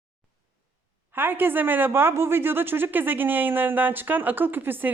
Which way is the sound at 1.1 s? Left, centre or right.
Right.